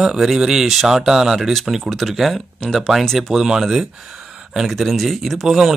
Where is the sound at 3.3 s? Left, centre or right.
Centre.